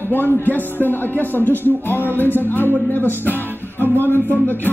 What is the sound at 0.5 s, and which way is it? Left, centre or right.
Speech, left.